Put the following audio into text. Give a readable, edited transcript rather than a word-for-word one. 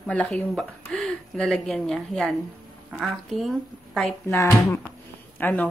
Malaki yung lalagyan niya. Yan. Ang aking type na ano,